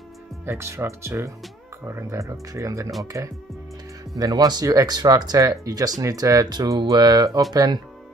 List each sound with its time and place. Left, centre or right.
0.5 s speech: right
6.5 s speech: right
7.5 s speech: right